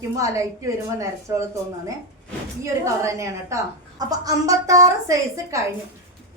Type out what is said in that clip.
ആ ലൈറ്റ് വരുമ്പോൾ നരച്ചോളെ തോന്നാണ്. ഈ ഒരു കളർ തന്നെയാണ് കേട്ടോ. അപ്പൊ 56 സൈസ് കഴിഞ്ഞു.